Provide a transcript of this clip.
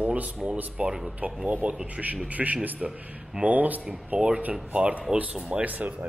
Smallest part. We will talk more about nutrition. Nutrition is the most important part. Also myself, I